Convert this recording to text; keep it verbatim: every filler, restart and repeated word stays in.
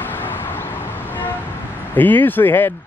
He usually had